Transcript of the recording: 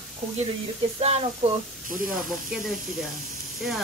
고기를 이렇게 쌓아놓고 우리가 먹게 될 줄이야. 야.